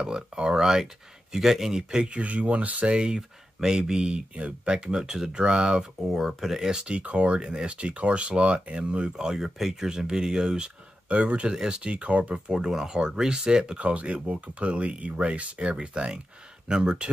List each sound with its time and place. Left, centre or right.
0.0 s speech: centre
2.0 s speech: right
2.9 s speech: centre
5.9 s speech: centre; by 9.1 s right
9.1 s speech: centre; by 12.4 s right
12.4 s speech: centre
13.7 s speech: right